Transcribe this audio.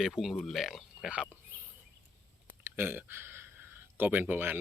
ได้พุ่งรุนแรงนะครับ ก็เป็นประมาณ